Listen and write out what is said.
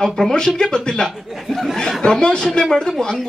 ಪ್ರಮೋಷನ್ಗೆ ಬಂದಿಲ್ಲ, ಪ್ರಮೋಷನ್ನೇ ಮಾಡಿದ್ರೆ ಹಂಗ.